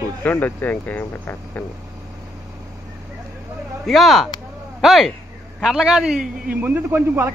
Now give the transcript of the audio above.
కూర్చోండి వచ్చా ఇంకేం కష్టం. ఇక కర్రలు కాదు, ఈ ముందు కొంచెం.